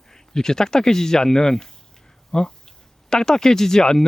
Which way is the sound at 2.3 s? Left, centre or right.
Centre.